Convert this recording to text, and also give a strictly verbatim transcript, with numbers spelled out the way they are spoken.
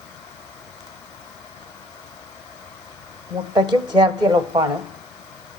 മുട്ടയ്ക്കും ചേർത്തിയുള്ള ഉപ്പാണ്.